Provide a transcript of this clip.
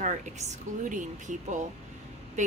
Excluding people.